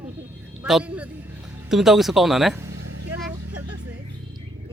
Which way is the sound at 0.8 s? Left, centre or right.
Right.